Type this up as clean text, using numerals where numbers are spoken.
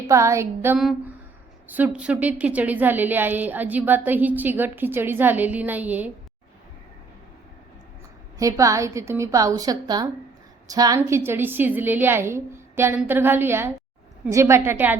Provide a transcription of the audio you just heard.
पहा, एकदम सुटसुटीत खिचडी झालेली आहे, अजिबातही चिकट खिचडी झालेली नाही आहे. हे पहा, इथे तुम्ही पाहू शकता छान खिचडी शिजलेली आहे. त्यानंतर घालूया जे बटाटे.